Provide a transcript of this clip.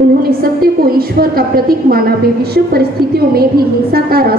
उन्होंने सत्य को ईश्वर का प्रतीक माना। वे विषम परिस्थितियों में भी हिंसा का।